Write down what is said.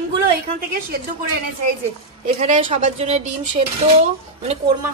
ডিমগুলো এখান থেকে সেদ্ধ করে এনেছে, এই যে এখানে সবার জন্য ডিম সেদ্ধ, মানে কোরমা।